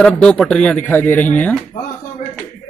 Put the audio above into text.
तरफ दो पटरियां दिखाई दे रही हैं।